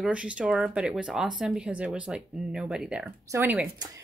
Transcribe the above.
Grocery store, but it was awesome because there was like nobody there. So anyway,